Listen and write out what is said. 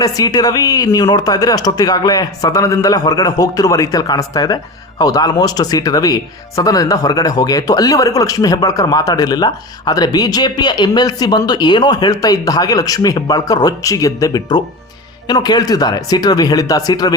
City Ravi ನೀವು ನೋಡ್ತಾ ಇದ್ದೀರಿ, ಅಷ್ಟೊತ್ತಿಗಾಗಲೇ ಸದನದಿಂದಲೇ ಹೊರಗಡೆ ಹೋಗ್ತಿರುವ ರೀತಿಯಲ್ಲಿ ಕಾಣಿಸ್ತಾ ಇದೆ. ಹೌದು, ಆಲ್ಮೋಸ್ಟ್ ಸಿಟಿ ರವಿ ಸದನದಿಂದ ಹೊರಗಡೆ ಹೋಗಿ ಆಯಿತು. ಅಲ್ಲಿವರೆಗೂ ಲಕ್ಷ್ಮೀ ಹೆಬ್ಬಾಳ್ಕರ್ ಮಾತಾಡಿರಲಿಲ್ಲ. ಆದರೆ ಬಿಜೆಪಿಯ MLC ಬಂದು ಏನೋ ಹೇಳ್ತಾ ಇದ್ದ ಹಾಗೆ ಲಕ್ಷ್ಮೀ ಹೆಬ್ಬಾಳ್ಕರ್ ರೊಚ್ಚಿಗೆದ್ದೆ ಬಿಟ್ರು. ಏನೋ ಕೇಳ್ತಿದ್ದಾರೆ, ಸಿಟಿ ರವಿ ಹೇಳಿದ್ದ, ಸಿಟಿ ರವಿ.